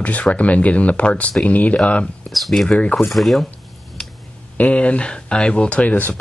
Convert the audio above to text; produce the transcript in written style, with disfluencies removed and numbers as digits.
Just recommend getting the parts that you need. This will be a very quick video, and I will tell you the